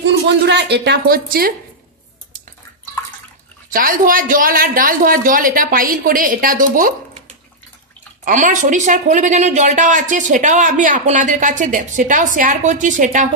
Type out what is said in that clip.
দেখুন বন্ধুরা, এটা হচ্ছে চাল ধোয়ার জল আর ডাল ধোয়ার জল, এটা পাইল করে এটা দেবো। আমার সরিষার খোল ভেজানোর জলটাও আছে, সেটাও আমি আপনাদের কাছে সেটাও শেয়ার করছি। সেটা।